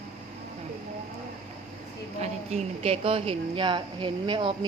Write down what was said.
ค่ะ จริงๆแกก็เห็นยาเห็นแม่ออฟ